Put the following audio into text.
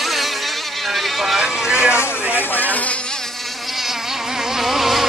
95, 2 down for the E-Land.